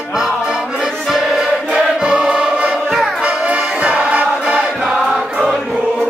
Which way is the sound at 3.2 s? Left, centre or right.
Centre.